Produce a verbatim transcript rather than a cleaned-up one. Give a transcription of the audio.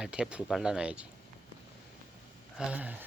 테이프로 발라놔야지. 아.